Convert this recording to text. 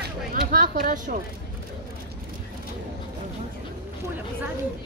Ага, хорошо. Коля, позови.